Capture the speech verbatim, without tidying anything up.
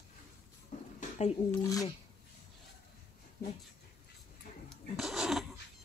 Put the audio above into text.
Tay ui này. Này.